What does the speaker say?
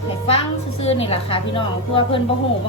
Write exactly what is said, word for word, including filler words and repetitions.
ให้ฟังซื่อๆนี่แหละค่ะพี่น้องเพื่อเพิ่นบ่ฮู้